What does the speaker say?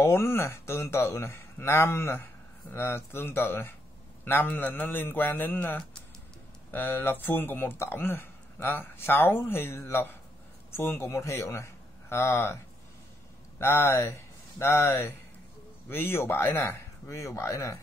4 nè, tương tự nè, 5 nè là tương tự nè. 5 là nó liên quan đến lập phương của một tổng nè. Đó, 6 thì lập phương của một hiệu nè. Rồi. Đây, đây. Ví dụ 7 nè, ví dụ 7 nè.